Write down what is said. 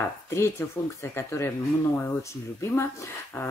Третья функция, которая мною очень любима,